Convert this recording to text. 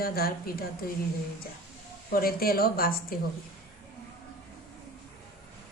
মজাদার পিঠা তৈরি হয়ে যায়। পরে তেলও বাঁচতে হবে।